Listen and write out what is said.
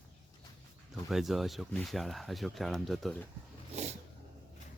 તો ભાઈ જો અશોકની શાળા, અશોક શાળામાં જતો રહ્યો.